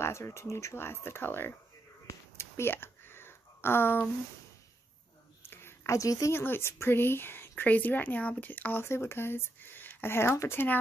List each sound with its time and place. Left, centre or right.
0.0 s speech: left
2.3 s a sound: left
5.4 s a sound: left
5.9 s speech: left
6.3 s a woman's voice: left
8.8 s a woman's voice: left